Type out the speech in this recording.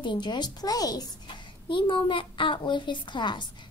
Dangerous place. Nemo met up with his class.